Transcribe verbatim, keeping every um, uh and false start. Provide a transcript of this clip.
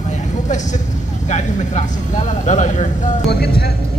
يعني مو بس ست قاعدين متراعسين، لا لا لا. لا لا، you're وقتها.